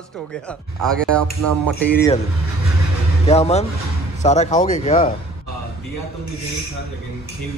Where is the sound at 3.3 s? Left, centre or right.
Left.